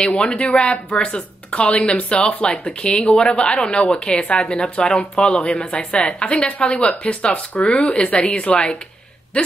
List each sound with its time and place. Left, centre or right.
0.0 s speech: centre